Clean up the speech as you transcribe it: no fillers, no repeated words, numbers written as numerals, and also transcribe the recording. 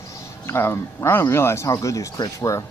I don't realize how good these crepes were.